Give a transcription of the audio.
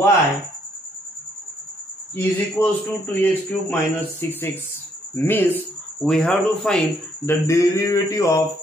Y is equals to 2x cube minus 6x means we have to find the derivative of.